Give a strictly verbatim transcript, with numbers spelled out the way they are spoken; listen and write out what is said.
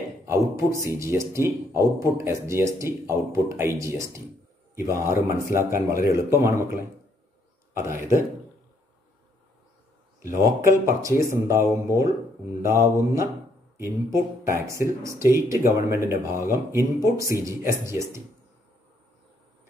Output C G S T, output S G S T, output I G S T. ഇവ ആറും മനസ്സിലാക്കാൻ വളരെ എളുപ്പമാണ് മക്കളെ. അതായത് ലോക്കൽ പർച്ചേസ് ഉണ്ടാവുമ്പോൾ ഉണ്ടാവുന്ന ഇൻപുട്ട് ടാക്സിൽ സ്റ്റേറ്റ് ഗവൺമെന്റിന്റെ ഭാഗം input C G S G S T.